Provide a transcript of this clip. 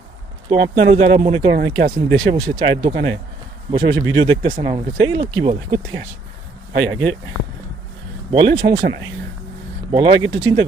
তো আপনারাও যারা মনে করেন অনেকে আছেন দেশে বসে চায়ের দোকানে বসে বসে ভিডিও দেখতেছেন, আমার কাছে এই লোক কী বলে, কোথেকে আসে, ভাই আগে বলেন, সমস্যা নাই, বলার আগে একটু চিন্তা।